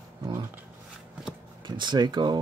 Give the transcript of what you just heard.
Canseco.